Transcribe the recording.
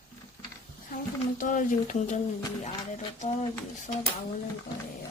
상품은 떨어지고 동전은 이 아래로 떨어져서 나오는 거예요.